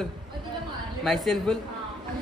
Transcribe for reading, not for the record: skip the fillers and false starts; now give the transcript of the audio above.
Myself बोल.